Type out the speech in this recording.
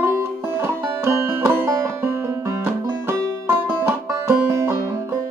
(no speech)